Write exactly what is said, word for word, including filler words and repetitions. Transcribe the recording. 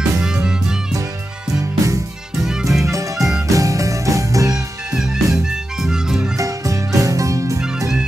(no speech)